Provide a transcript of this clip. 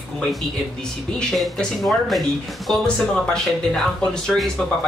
Kung may TMD si patient, kasi normally, common sa mga pasyente na ang concern is magpapa